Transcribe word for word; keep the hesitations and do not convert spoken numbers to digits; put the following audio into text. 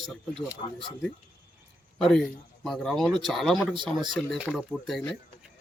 సర్పంచ్గా పనిచేసింది. మరి మా గ్రామంలో చాలా మటుకు సమస్యలు లేకుండా పూర్తి అయినాయి.